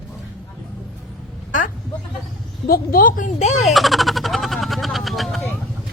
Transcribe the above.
Ha? Bukbuk, hindi.